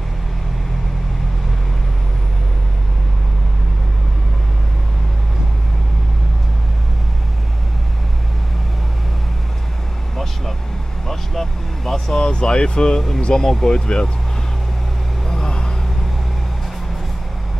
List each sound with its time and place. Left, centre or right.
11.1 s vehicle: centre
12.2 s speech: left
15.4 s vehicle: left